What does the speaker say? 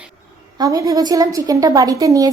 আমি ভেবেছিলাম চিকেনটা বাড়িতে নিয়ে